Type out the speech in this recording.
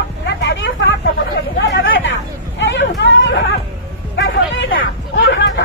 La tarifa como se les da la gana. Ellos no usan gasolina, usan.